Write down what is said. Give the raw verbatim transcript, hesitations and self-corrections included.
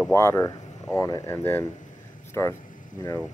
Water on it and then start, you know,